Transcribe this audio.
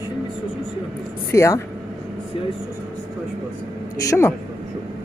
Yeşil mi istiyorsunuz, siyah mı istiyorsunuz? Siyah. Siyah istiyorsanız taş baskı. Şu mu? Taş baskı, şu.